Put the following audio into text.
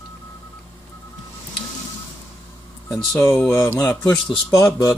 And so when I push the spot button,